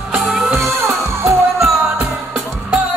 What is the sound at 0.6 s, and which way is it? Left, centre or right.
Music, right.